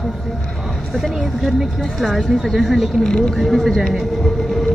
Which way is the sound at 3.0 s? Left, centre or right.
Centre.